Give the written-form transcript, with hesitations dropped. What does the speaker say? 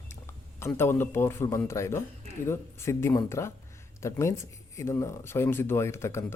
ಅಂಥ ಒಂದು ಪವರ್ಫುಲ್ ಮಂತ್ರ ಇದು. ಇದು ಸಿದ್ಧಿ ಮಂತ್ರ. That means ಇದನ್ನು ಸ್ವಯಂ ಸಿದ್ಧವಾಗಿರ್ತಕ್ಕಂಥ.